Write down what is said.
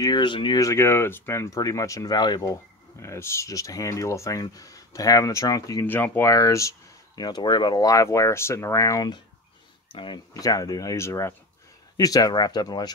Years and years ago, it's been pretty much invaluable. It's just a handy little thing to have in the trunk. You can jump wires. You don't have to worry about a live wire sitting around. I mean, you kind of do. I usually used to have it wrapped up in electrical.